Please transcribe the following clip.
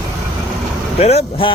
Belə, hə.